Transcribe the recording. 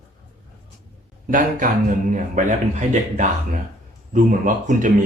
ด้านการเงินเนี่ยใบแรกเป็นไพ่เด็กดาบนะ ดูเหมือนว่าคุณจะมี